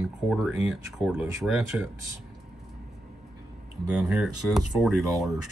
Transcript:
Quarter-inch cordless ratchets. Down here it says $40.